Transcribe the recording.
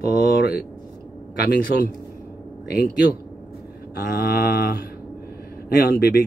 For coming soon. Thank you. Ngayon, bibig.